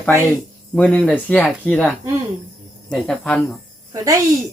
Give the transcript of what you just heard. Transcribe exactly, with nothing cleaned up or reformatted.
ไปมือหนึงได้สี่ห้าขีดอ่ะ อืม ได้จักพันบ่ ก็ได้.